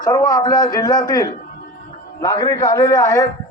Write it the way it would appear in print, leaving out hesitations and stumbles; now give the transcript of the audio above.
सर्व आपल्या जिल्ह्यातील नागरिक आलेले आहेत.